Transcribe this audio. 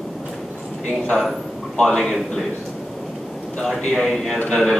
Things are falling in place. The RTI has done a